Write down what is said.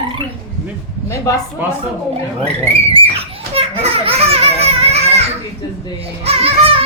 نہیں، بس۔ بس۔ بہت۔ Happy Teachers Day.